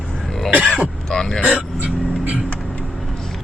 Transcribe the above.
ลงต่อเนื่อง